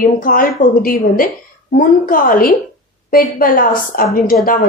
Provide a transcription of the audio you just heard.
கால் பகுதி வந்து முன்காலின் பெட்பலாஸ் அப்படின்றதான்.